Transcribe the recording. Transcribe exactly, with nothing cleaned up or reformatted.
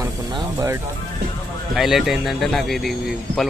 అనుకున్నా. But highlight ఏంటంటే నాకు ఇది ఉప్పల్.